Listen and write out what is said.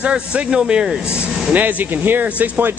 Our signal mirrors, and as you can hear, 6.2